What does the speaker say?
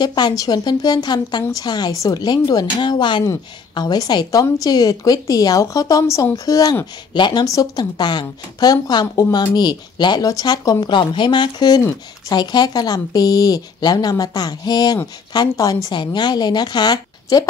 เจ๊ปานชวนเพื่อนๆทำตังฉ่ายสูตรเร่งด่วน 5 วัน เอาไว้ใส่ต้มจืดก๋วยเตี๋ยวข้าวต้มทรงเครื่อง และน้ำซุปต่างๆ เพิ่มความอูมามิและรสชาติกลมกล่อมให้มากขึ้น ใช้แค่กะหล่ำปี แล้วนำมาตากแห้ง ขั้นตอนแสนง่ายเลยนะคะ เจ๊